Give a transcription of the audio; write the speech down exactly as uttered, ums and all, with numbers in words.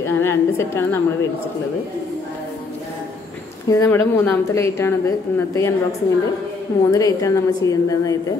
അങ്ങനെ രണ്ട് സെറ്റാണ് നമ്മൾ മേടിച്ചിട്ടുള്ളത്. ഇത് നമ്മുടെ മൂന്നാമത്തെ ലൈറ്റാണിത്. ഇന്നത്തെ ഈ അൺബോക്സിങ്ങിന്റെ മൂന്ന് ലൈറ്റാണ് നമ്മൾ ചെയ്യുന്നത്.